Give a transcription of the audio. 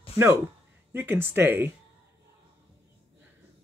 No, you can stay.